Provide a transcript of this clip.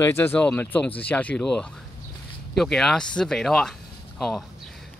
所以这时候我们种植下去，如果又给它施肥的话，哦。